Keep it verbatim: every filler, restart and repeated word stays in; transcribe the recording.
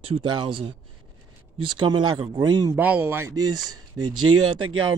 two thousand. Used to come in like a green bottle like this. The gel, I think y'all.